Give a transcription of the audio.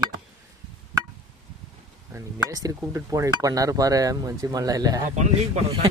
அன்னைக்கு மேஸ்திரி கூப்பிட்டுட்டு போன பண்ணாரு பாரு, மஞ்சி மல்ல இல்லை. பணம் நீ பண்ண.